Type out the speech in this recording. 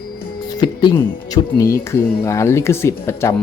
Fitting ชุดนี้คืองานลิขสิทธิ์ประจำ